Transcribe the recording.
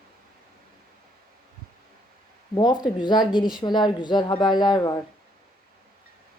Bu hafta güzel gelişmeler, güzel haberler var.